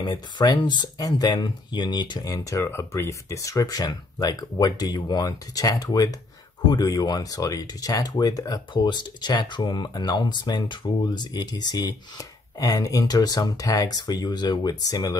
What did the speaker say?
It friends, and then you need to enter a brief description, like what do you want to chat with, who do you want, to chat with, a post, chat room, announcement, rules, etc., and enter some tags for user with similar.